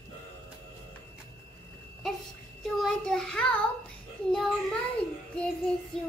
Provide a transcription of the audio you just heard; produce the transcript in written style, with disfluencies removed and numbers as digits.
If you want to help, no more this is you.